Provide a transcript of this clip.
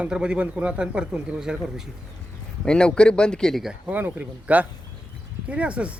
नंतर मध्ये बंद करून आता आणि परत 2-3 वर्षाला करतो शेती. म्हणजे नोकरी बंद केली काय? हो का, नोकरी बंद का केली असंच.